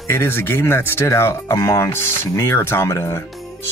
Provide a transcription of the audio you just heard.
It is a game that stood out amongst Nier Automata,